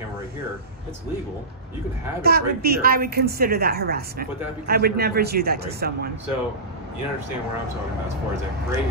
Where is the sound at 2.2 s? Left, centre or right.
Right.